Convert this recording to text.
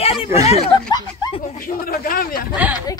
Con filtro cambia.